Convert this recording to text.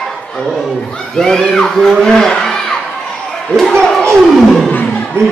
Uh-oh. John Evans going out. Here we go. Ooh!